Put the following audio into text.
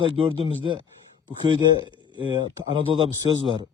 Gördüğümüzde bu köyde Anadolu'da bir söz var.